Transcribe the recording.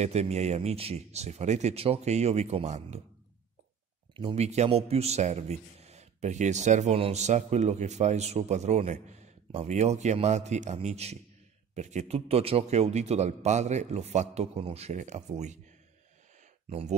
Siete miei amici se farete ciò che io vi comando. Non vi chiamo più servi, perché il servo non sa quello che fa il suo padrone, ma vi ho chiamati amici, perché tutto ciò che ho udito dal Padre l'ho fatto conoscere a voi. Non